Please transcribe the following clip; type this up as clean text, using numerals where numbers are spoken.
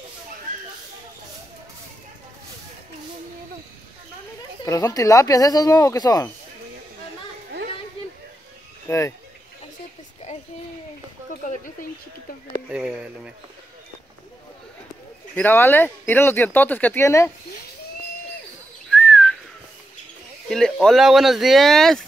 Pero son tilapias esas, ¿no? ¿O qué son? Sí. Ese cocodrilo está bien chiquito. Ahí voy a verle, mira. Mira, vale. Mira los dientotes que tiene. Dile, hola, buenos días.